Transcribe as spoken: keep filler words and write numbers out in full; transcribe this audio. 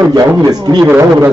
Aún escribe obras.